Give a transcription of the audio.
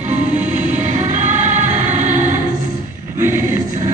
He has risen.